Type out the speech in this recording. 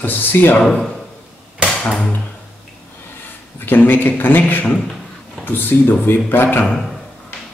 A CRO, and we can make a connection to see the wave pattern.